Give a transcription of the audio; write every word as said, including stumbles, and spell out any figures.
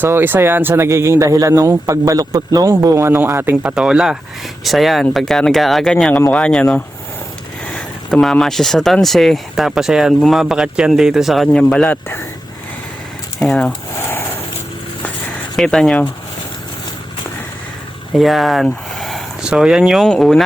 So isa yan sa nagiging dahilan nung pagbaluktot nung bunga ng ating patola. Isa yan, pagka nagkakaganyan, kamukha niya, no. Tumama siya sa tanse, tapos ayan, bumabakat yan dito sa kanyang balat. Ayan o. Kita nyo. Ayan. So yan yung una.